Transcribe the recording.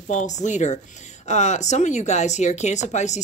False leader. Some of you guys here, Cancer, Pisces,